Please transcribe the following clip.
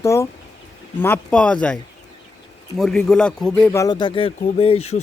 মাপ পাওয়া যায়। মুরগিগুলা খুবই ভালো থাকে, খুবই সুস্থ।